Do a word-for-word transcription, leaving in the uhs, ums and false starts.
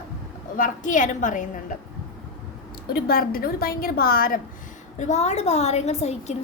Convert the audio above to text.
Work ചെയ്യാനും പറയുന്നുണ്ട്. ഒരു ബർഡൻ, ഒരു ഭയങ്കര ഭാരം, ഒരുപാട് ഭാരങ്ങൾ സഹിക്കുന്ന.